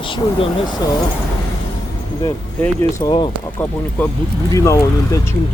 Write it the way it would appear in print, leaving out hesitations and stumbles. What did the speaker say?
시운전 했어. 근데 배기에서 아까 보니까 물이 나오는데 지금.